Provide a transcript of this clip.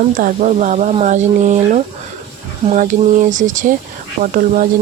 তারপর বাবা মাছ নিয়ে এলো, মাছ নিয়ে এসেছে, পটল মাছ।